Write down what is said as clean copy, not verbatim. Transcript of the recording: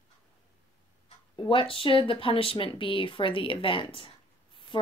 What should the punishment be for the event?